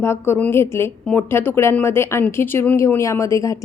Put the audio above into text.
भाग करून घेतले. मोठ्या तुकड्यांमध्ये आणखी चिरून घेऊन यामध्ये घातले.